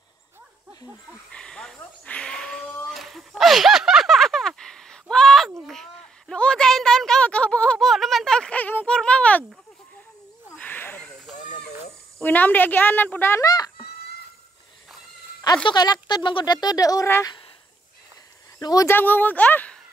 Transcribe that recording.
Wag! Luudain taon ka, wag kahubo-hubo naman taon ka imong porma, wag. Uy, naam di agianan pud ana. Adto kay laktod man gud ato da ora. Luujang wawag ah.